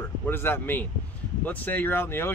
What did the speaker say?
What does that mean? Let's say you're out in the ocean.